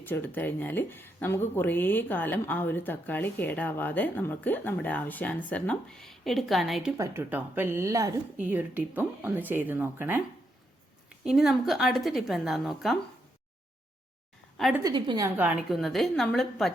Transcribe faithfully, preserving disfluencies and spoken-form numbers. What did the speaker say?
വെച്ചെടുത്തു കഴിഞ്ഞാൽ നമുക്ക് കുറേ കാലം ആ ഒരു തക്കാളി കേടാവാതെ നമുക്ക് നമ്മുടെ ആവശ്യാനുസരണം എടുക്കാനായിട്ട് പറ്റും കേട്ടോ. അപ്പോൾ എല്ലാവരും ഈ ഒരു ടിപ്പും ഒന്ന് ചെയ്ത് നോക്കണേ. ഇനി നമുക്ക് അടുത്ത ടിപ്പ് എന്താണെന്ന് നോക്കാം. അടുത്ത ടിപ്പ് ഞാൻ കാണിക്കുന്നത് നമ്മൾ.